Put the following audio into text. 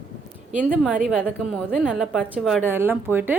இந்த மாதிரி வதக்கும் போது நல்லா பச்சை வாடை எல்லாம் போயிட்டு.